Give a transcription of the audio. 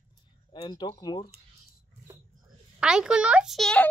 And talk more. I cannot see.